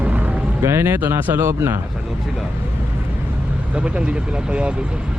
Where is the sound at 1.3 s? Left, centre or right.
Right.